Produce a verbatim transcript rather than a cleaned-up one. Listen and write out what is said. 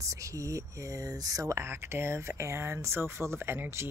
He is so active and so full of energy.